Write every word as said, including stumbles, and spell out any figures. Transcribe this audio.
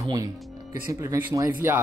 Ruim, é porque simplesmente não é viável.